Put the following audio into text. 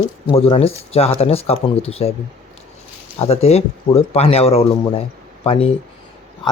मजुरानेच च्या हातानेच कापून घेतो सोयाबीन. आता ते पुढं पाण्यावर अवलंबून आहे. पाणी.